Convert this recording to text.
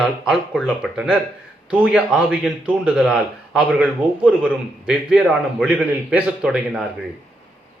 ஆட்கொள்ளப்பட்டனர். தூய ஆவியின் தூண்டுதலால் அவர்கள் ஒவ்வொருவரும் வெவ்வேறான மொழிகளில் பேசத் தொடங்கினார்கள்.